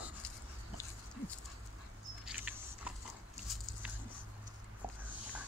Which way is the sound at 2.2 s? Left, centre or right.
Centre.